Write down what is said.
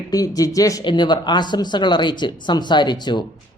T Jijesh എന്നിവർ ആശംസകൾ അറിയിച്ച് സംസാരിച്ചു.